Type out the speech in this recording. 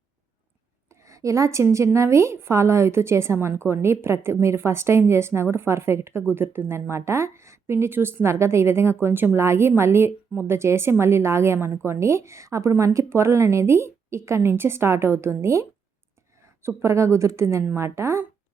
ఇలా చిన్న చిన్నవి ఫాలో అవుతూ చేసామనుకోండి, మీరు ఫస్ట్ టైం చేసినా కూడా పర్ఫెక్ట్గా కుదురుతుందనమాట. పిండి చూస్తున్నారు కదా, ఈ విధంగా కొంచెం లాగి మళ్ళీ ముద్ద చేసి మళ్ళీ లాగామనుకోండి, అప్పుడు మనకి పొరలు అనేది ఇక్కడి నుంచి స్టార్ట్ అవుతుంది. సూపర్గా కుదురుతుంది అనమాట.